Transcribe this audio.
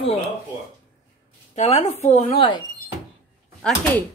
Não, pô. Tá lá no forno, olha. Aqui.